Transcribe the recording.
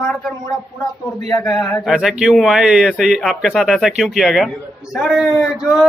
मारकर मुड़ा पूरा तोड़ दिया गया है। ऐसा क्यों हुआ है? ऐसे आपके साथ ऐसा क्यों किया गया? सर जो